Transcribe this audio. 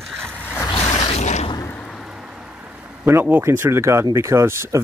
We're not walking through the garden because of